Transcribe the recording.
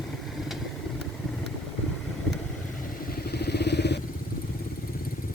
(no speech)